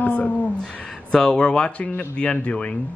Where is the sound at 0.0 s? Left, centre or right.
Left.